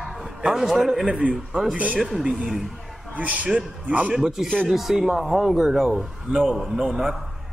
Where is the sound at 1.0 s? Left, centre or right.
Right.